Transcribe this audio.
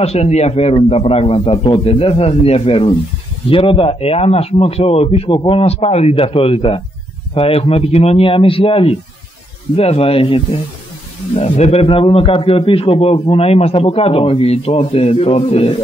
Μας ενδιαφέρουν τα πράγματα τότε, δεν θα σας ενδιαφέρουν. Γέροντα, εάν ας πούμε ξέρω, ο επίσκοπός μας πάρει την ταυτότητα, θα έχουμε επικοινωνία εμείς οι άλλοι; Δεν θα έχετε. Δεν πρέπει να βρούμε κάποιο επίσκοπο που να είμαστε από κάτω; Όχι, τότε.